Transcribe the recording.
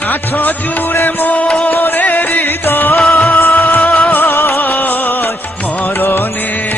আছো জুড়ে মোরে হৃদয় মরণে।